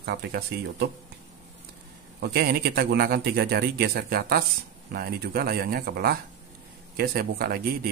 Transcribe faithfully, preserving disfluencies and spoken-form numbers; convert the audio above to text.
Aplikasi YouTube. Oke, ini kita gunakan tiga jari geser ke atas. Nah, ini juga layarnya kebelah. Oke, saya buka lagi di